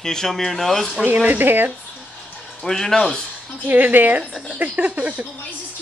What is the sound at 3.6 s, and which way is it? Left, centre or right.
Speech, right.